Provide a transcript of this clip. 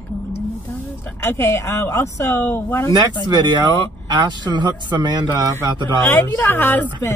Going in the dollar store. Okay. Also, what else? Next video, Ashton hooks Amanda up at the dollar store. I need a husband.